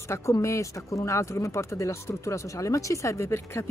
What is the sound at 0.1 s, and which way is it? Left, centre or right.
Speech, left.